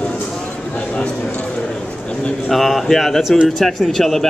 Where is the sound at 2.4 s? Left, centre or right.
Centre.